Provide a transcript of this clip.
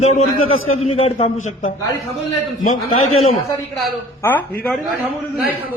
Without वर्दीचं कसं काय तुम्ही गाडी थांबवू शकता? गाडी थांबवली नाही तुमची. मग काय केलं मग? इकडे आलो. हा, ही गाडी नाही थांबवली तुम्ही. नाही.